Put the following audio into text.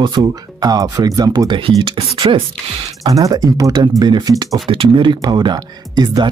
Also, for example, the heat stress. Another important benefit of the turmeric powder is that